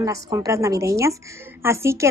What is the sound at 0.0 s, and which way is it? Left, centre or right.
Speech, centre.